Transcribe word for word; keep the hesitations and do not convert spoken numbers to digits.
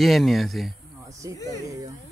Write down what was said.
Jenny, así. No, así te digo.